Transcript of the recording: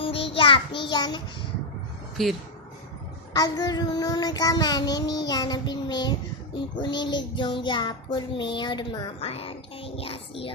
कि आप नहीं जाना। फिर अगर उन्होंने कहा मैंने नहीं जाना, फिर मैं उनको नहीं ले जाऊंगी, आप और मैं और मामा आ जाएंगे। आसिया।